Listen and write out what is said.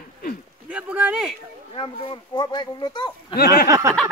Di pa gani. Nga mo kuha pa kay kong luto.